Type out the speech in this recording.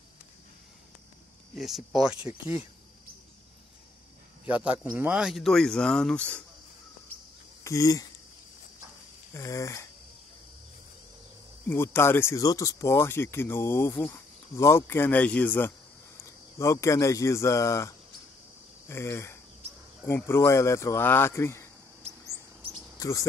Esse poste aqui já está com mais de 2 anos que botaram esses outros postes aqui novo. Logo que a Energisa comprou a Eletroacre, trouxeram.